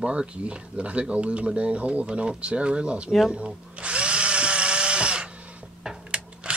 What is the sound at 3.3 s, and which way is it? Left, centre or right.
Drill, right.